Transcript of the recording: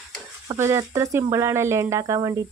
അപ്പോൾ ഇത് എത്ര സിമ്പിളാണല്ലേ ഉണ്ടാക്കാൻ വേണ്ടിയിട്ട്.